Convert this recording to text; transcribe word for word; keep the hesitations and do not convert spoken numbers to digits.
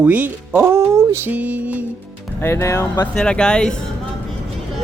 We O C. Ayun na yung bus nila, guys.